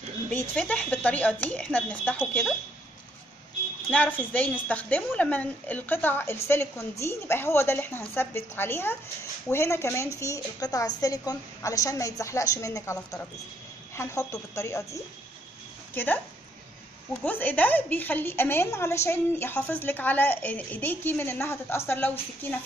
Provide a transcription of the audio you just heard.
بيتفتح بالطريقة دي، إحنا بنفتحه كده. نعرف إزاي نستخدمه لما القطع السيليكون دي يبقى هو ده اللي إحنا هنثبت عليها. وهنا كمان في القطع السيليكون علشان ما يتزحلقش منك على الترابيزة. هنحطه بالطريقة دي كده، والجزء ده بيخليه أمان علشان يحافظ لك على ايديكي من انها تتأثر لو السكينة.